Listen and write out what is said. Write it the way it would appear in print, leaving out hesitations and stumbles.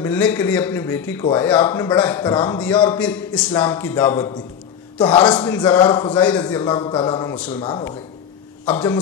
मिलने के लिए अपनी बेटी को आए, आपने बड़ा एहतराम दिया और फिर इस्लाम की दावत दी। तो हारिस बिन ज़रार खुज़ाई रज़ी अल्लाह तआला अन्हु मुसलमान हो गए। अब जब